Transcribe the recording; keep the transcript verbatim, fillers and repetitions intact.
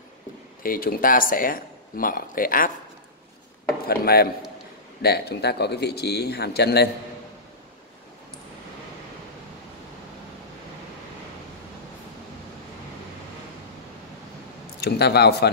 Thì chúng ta sẽ mở cái app phần mềm để chúng ta có cái vị trí hàn chân lên. Chúng ta vào phần.